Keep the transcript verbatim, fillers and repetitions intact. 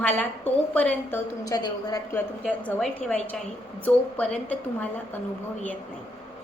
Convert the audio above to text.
तुम्हाला तोपर्यंत तुमच्या देवघरात किंवा तुमच्या जवळ ठेवायचे आहे जोपर्यंत तुम्हाला अनुभव येत नाही.